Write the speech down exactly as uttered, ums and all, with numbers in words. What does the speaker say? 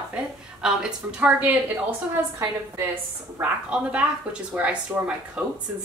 Outfit. Um, it's from Target. It also has kind of this rack on the back, which is where I store my coats and